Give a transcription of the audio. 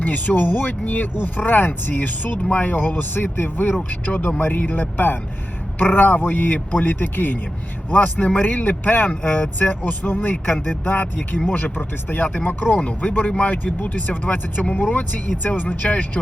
Сьогодні у Франції суд має оголосити вирок щодо Марі Ле Пен, правої політикині. Власне, Марі Ле Пен це основний кандидат, який може протистояти Макрону. Вибори мають відбутися в 27-му році, і це означає, що